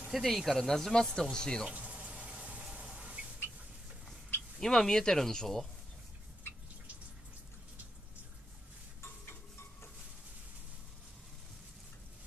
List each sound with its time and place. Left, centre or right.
0.1 s speech: centre
1.7 s a sound: right
4.6 s speech: centre
9.0 s stir: left